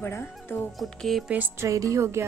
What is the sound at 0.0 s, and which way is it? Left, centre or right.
Speech, left.